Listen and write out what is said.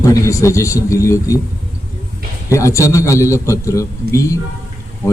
पण ही सजेशन दिली होती. हे अचानक आलेलं पत्र मी.